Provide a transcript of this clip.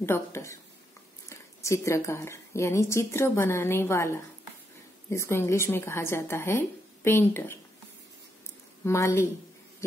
Doctor. चित्रकार यानी चित्र बनाने वाला, जिसको इंग्लिश में कहा जाता है पेंटर। माली।